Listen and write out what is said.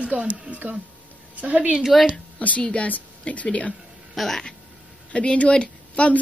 He's gone. He's gone. So I hope you enjoyed. I'll see you guys next video. Bye bye. Hope you enjoyed. Thumbs